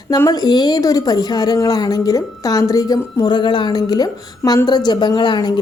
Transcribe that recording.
നമ്മൾ ഏതൊരു പരിഹാരങ്ങളാണെങ്കിലും താന്ത്രിക മുറകളാണെങ്കിലും മന്ത്രജപങ്ങളാണെങ്കിലും.